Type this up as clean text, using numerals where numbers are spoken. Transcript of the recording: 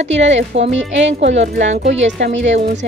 Tira de foamy en color blanco y esta mide 1